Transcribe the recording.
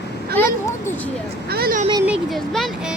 Ben Honda'cıyım. Ama normaline gidiyoruz. Ben